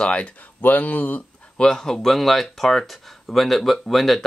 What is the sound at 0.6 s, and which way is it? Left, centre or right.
Speech, left.